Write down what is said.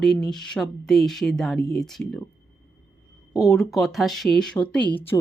নিঃশব্দে এসে দাঁড়িয়েছিল। ওর কথা শেষ হতেই।